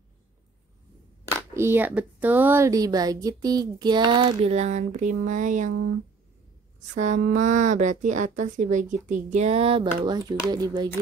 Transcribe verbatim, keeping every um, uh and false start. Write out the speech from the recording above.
Iya, betul, dibagi tiga bilangan prima yang sama. Berarti atas dibagi tiga, bawah juga dibagi.